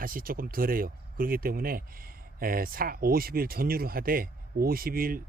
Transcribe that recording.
맛이 조금 덜해요. 그렇기 때문에 50일 전후로 하되 50일.